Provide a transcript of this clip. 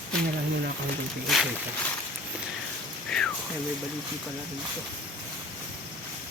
Tingnan muna ako hanggang ito. Ay, may baliti pala rito.